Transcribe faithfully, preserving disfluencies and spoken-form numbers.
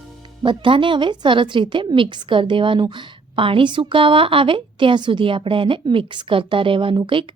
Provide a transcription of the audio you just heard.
બધાને હવે સરસ રીતે મિક્સ કરી દેવાનું. પાણી સુકાવા આવે ત્યાં સુધી આપણે એને મિક્સ કરતા રહેવાનું કંઈક.